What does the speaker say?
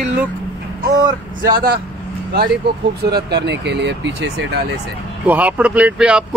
Look और ज्यादा गाड़ी को खूबसूरत करने के लिए पीछे से डाले से। तो हाफड़ प्लेट पे आपको।